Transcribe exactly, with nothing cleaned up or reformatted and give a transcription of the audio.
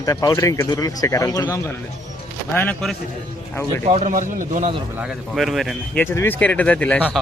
आता पावडरिंग का दुर्लक्ष करायला अवघड काम झालेलं आहे. भयानक परिस्थिती आहे. अवघड आहे. पावडर मारली म्हणजे दोन हजार रुपये लागायचे. बरोबर आहे ना. याच्यात वीस कॅरेट जातील.